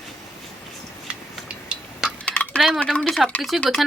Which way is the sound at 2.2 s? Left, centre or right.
Centre.